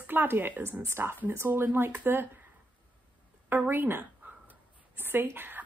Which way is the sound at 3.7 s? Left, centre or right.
Right.